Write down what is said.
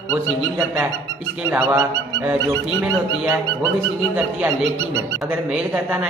वो सिंगिंग करता है। इसके अलावा जो फीमेल होती है वो भी सिंगिंग करती है, लेकिन अगर मेल करता है ना।